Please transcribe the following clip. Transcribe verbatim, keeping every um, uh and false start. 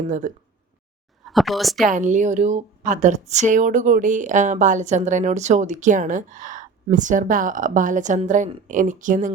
അപ്പോൾ സ്റ്റാൻലി ഒരു പതർച്ചയോടുകൂടി ബാലചന്ദ്രനോട് ചോദിക്കുകയാണ്, മിസ്റ്റർ ബാ ബാലചന്ദ്രൻ, എനിക്ക്.